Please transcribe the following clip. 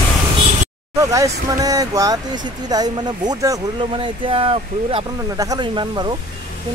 তো গাইছ, মানে গুৱাহাটী চিটিত আহি মানে বহুত জেগা ঘূৰিলোঁ, মানে এতিয়া ঘূৰি ঘূৰি আপোনালোক নেদেখালোঁ ইমান বাৰু।